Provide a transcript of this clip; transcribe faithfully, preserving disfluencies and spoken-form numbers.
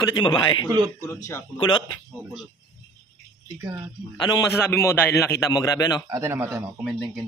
Kulot yung babae. Kulot. Kulot siya. Kulot. Kulot? Oo, kulot. Anong masasabi mo dahil nakita mo? Grabe ano? Ate na, ate mo. Kumendeng.